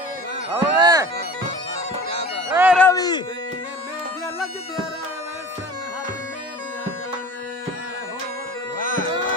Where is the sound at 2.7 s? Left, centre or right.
Centre.